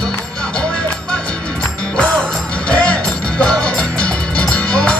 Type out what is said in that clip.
男が吠える街。